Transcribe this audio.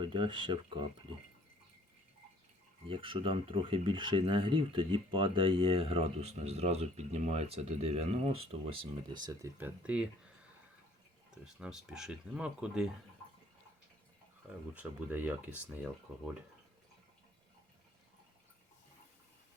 Переходяще в каплі. Якщо дам трохи більший нагрів, тоді падає градусність. Зразу піднімається до 90, 85. Тобто нам спішити нема куди. Хай лучше буде якісний алкоголь.